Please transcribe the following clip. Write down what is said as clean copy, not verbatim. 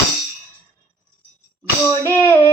જોડે.